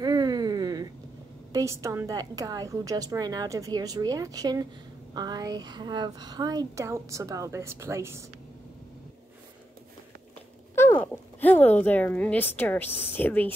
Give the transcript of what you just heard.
Based on that guy who just ran out of here's reaction, I have high doubts about this place. Oh, hello there, Mr. Silly.